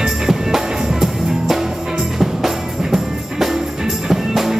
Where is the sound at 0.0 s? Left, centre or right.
Centre.